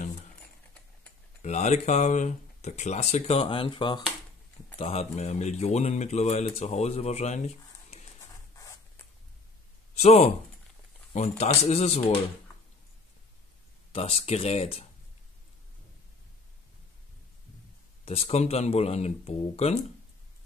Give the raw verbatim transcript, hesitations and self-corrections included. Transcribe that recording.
Ladekabel, der Klassiker einfach. Da hat man ja Millionen mittlerweile zu Hause wahrscheinlich. So, und das ist es wohl. Das Gerät. Das kommt dann wohl an den Bogen.